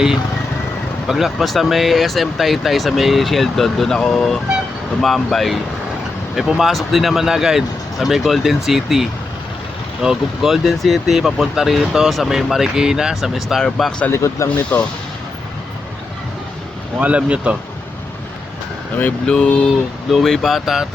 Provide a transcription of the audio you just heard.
Paglakpas sa may SM Taytay sa may Sheldon, doon ako tumambay. May pumasok din naman agad sa may Golden City. So, Golden City, papunta rito sa may Marikina, sa may Starbucks, sa likod lang nito. Kung alam nyo to. Sa may Blue Wave ata.